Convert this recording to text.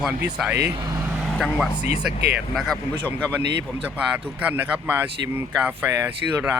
พรพิสัย จังหวัดศรีสะเกษนะครับคุณผู้ชมครับวันนี้ผมจะพาทุกท่านนะครับ มาชิมกาแฟชื่อร้าน